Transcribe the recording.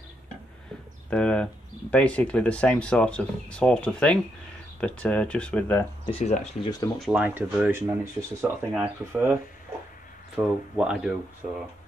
They're basically the same sort of thing, but just with this is actually just a much lighter version, and it's just the sort of thing I prefer for what I do. So.